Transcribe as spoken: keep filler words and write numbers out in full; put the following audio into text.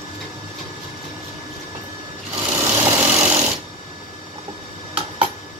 (no speech)